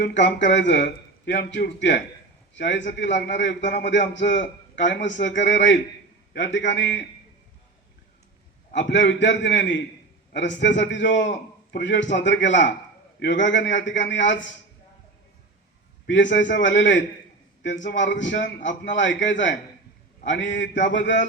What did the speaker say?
काम करायचं ही आमची वृत्ती आहे. शाळेसाठी लागणाऱ्या योगदानामध्ये आमचं कायमच सहकार्य राहील. या ठिकाणी आपल्या विद्यार्थिन्यांनी रस्त्यासाठी जो प्रोजेक्ट सादर केला, योगायोगाने या ठिकाणी आज PSI साहेब आलेले आहेत. त्यांचं मार्गदर्शन आपणाला ऐकायचं आहे आणि त्याबद्दल.